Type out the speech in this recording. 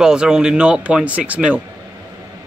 Balls are only 0.6 mil.